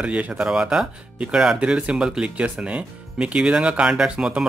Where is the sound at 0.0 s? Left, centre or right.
Centre.